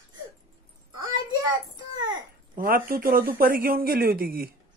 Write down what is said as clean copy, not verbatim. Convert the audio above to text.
मग आज तू तुला दुपारी घेऊन गेली होती की.